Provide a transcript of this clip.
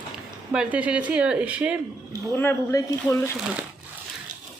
বাড়িতে এসে গেছি, এসে বোন আর বুবলাই কী করলো শোনো।